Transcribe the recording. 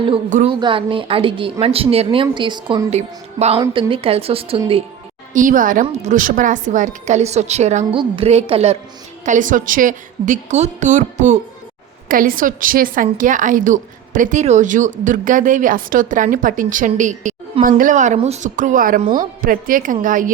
గురువు గారిని అడిగి మంచి నిర్ణయం తీసుకోండి, బాగుంటుంది, కలిసి వస్తుంది. ఈ వారం వృషభ రాశి వారికి కలిసి వచ్చే రంగు గ్రే కలర్, కలిసొచ్చే దిక్కు తూర్పు, కలిసొచ్చే సంఖ్య 5. ప్రతిరోజు దుర్గాదేవి అష్టోత్తరాన్ని పఠించండి. మంగళవారము, శుక్రవారము ప్రత్యేకంగా.